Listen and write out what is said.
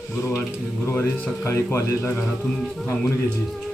गुरुवारी सकाळी कॉलेजला घरातून सांगून गेली.